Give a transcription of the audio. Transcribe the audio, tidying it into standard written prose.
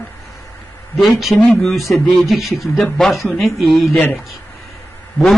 D. Çene göğüse değecek şekilde baş öne eğilerek. Boyun